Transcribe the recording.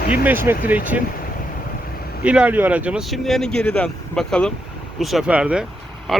25 metre için ilerliyor aracımız. Şimdi en geriden bakalım bu sefer de.